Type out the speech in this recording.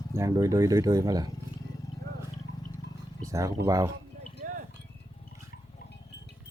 ย่างโดยๆ โดยๆ มาแล้ว ผู้สาวกับผู้บ่าว